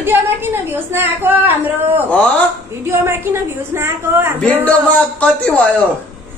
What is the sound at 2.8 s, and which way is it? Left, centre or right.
A woman's voice, right.